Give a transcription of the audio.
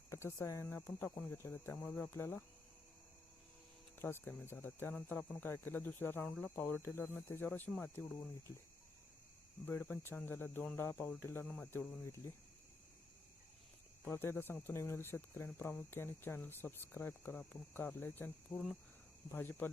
ट्रॅक्टरच्या सहाय्याने आपण टाकून घेतलेलं आहे, त्यामुळे बी आपल्याला त्रास कमी झाला. त्यानंतर आपण काय केलं, दुसऱ्या राऊंडला पॉवर टिलरनं त्याच्यावर अशी माती उडवून घेतली. बेड पण छान झालं. दोनदा पॉवर टिलरनं माती उडवून घेतली. परत एकदा सांगतो, नवीन शेतकऱ्यांनी प्रामुख्याने चॅनल सबस्क्राईब करा. आपण कारल्याच्या आणि पूर्ण भाजीपाला.